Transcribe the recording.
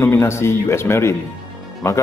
Nominasi US Marine. Maka